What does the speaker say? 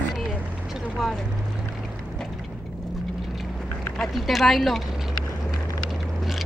To the water. A ti te bailo.